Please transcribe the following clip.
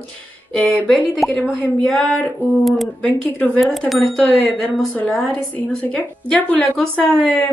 Beli, te queremos enviar un... Ven que Cruz Verde está con esto de dermosolares y no sé qué. Ya, pues la cosa de...